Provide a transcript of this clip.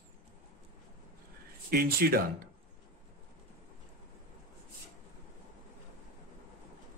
Incident.